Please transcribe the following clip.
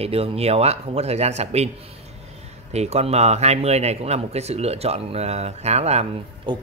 Đường nhiều á, không có thời gian sạc pin thì con M20 này cũng là một cái sự lựa chọn khá là ok.